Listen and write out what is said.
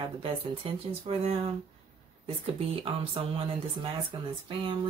Have the best intentions for them. This could be someone in this masculine's family.